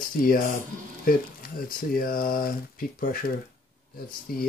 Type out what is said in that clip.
It's the PIP, it's the peak pressure. That's the